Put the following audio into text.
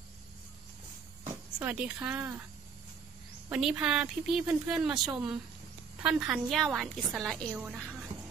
สวัสดีค่ะ วันนี้พาพี่ๆเพื่อนๆมาชม ท่อนพันธุ์หญ้าหวานอิสราเอลนะคะ